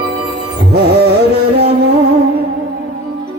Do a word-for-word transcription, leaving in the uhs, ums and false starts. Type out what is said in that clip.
Hare Ram.